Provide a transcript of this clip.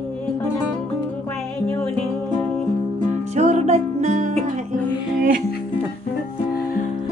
Kâo năng mơ̆ng kuai ñu anai. Sur đĕč nă.